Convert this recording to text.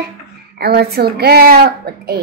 A little girl with a